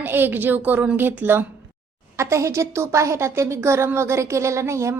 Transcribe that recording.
एकजीव करून घेतलं. आता हे जे तूप आहे ना ते मी गरम वगैरे केलेलं नाही आहे.